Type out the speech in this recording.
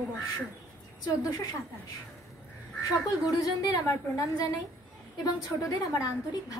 বর্ষ 1427। সকল গুরুজনদের আমার প্রণাম জানাই এবং ছোটদের আমার আন্তরিক।